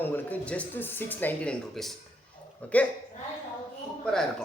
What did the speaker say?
உங்களுக்கு just 699 rupees. Okay, சூப்பராக இருக்கும்.